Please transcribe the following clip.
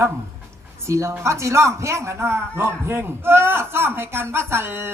ำ สีลอง เขาจีร้องเพลงแล้วเนาะ ร้องเพลง เออซ้อมให้กันว่าสัน